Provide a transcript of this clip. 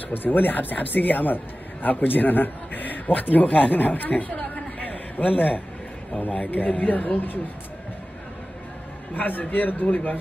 Mashquulsan weli, xabsigii camal aa ku jirana, waqtigii u qaadana wala. Oh my God. Biyaha qabow ku shubeyso. Maxaa se geera duuli baa.